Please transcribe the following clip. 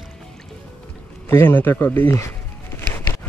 Okay, nanti aku update lagi.